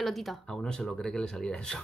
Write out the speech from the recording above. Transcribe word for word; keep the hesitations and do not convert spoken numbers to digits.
Pelotita. Aún no se lo cree que le saliera eso.